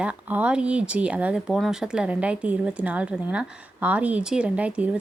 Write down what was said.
REG, அதாவது போன வருஷத்தில் 2024 இருந்தீங்கன்னா ஆர்இஜி 2020.